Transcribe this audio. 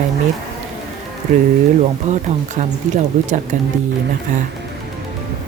มิตร หรือหลวงพ่อทองคำที่เรารู้จักกันดีนะคะ